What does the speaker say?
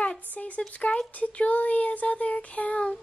Say subscribe to Julia's other account.